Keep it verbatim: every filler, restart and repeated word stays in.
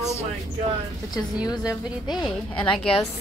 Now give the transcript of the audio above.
Oh my God. Which is used every day. And I guess.